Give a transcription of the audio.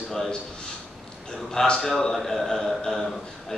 Guys. Like with Pascal, like I